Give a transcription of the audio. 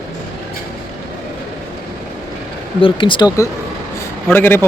ബിർക്കിൻ stock അവിടെ കയറിയപ്പോൾ.